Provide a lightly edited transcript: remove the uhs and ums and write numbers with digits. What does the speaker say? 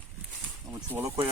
Ama çuvala koyar.